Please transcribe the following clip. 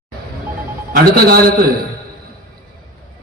അടുത്ത കാലത്ത്.